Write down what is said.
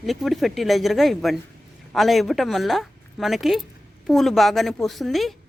Liquid ఫెర్టిలైజర్గా ఇవ్వండి. అలా ఇవ్వటం వల్ల మనకి పూలు బాగానే పూస్తుంది.